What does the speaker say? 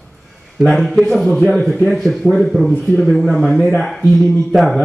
La riqueza social efectivamente se puede producir de una manera ilimitada.